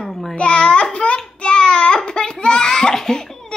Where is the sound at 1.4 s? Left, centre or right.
Left.